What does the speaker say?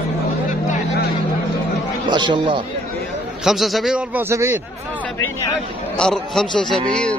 ما شاء الله. 75 و 74. 75.